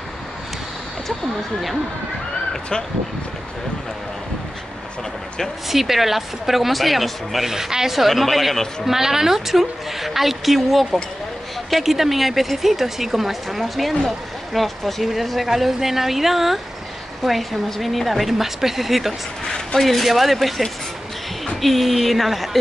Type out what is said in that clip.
¿Esto cómo se llama? Esto es una zona comercial. Sí, pero ¿cómo se llama? Mare Nostrum, Mare Nostrum. A eso, hemos bueno, Málaga venido Nostrum. Málaga Nostrum al Kiwoko, que aquí también hay pececitos y como estamos viendo los posibles regalos de Navidad, pues hemos venido a ver más pececitos. Hoy el día va de peces. Y nada,